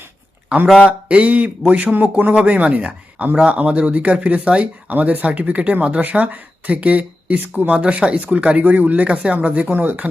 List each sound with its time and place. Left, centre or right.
0.9 s speech: right
2.3 s speech: right
4.9 s speech: right